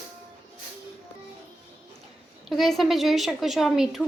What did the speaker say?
તો ગાઈસ, તમે જોઈ શકો છો આ મીઠું.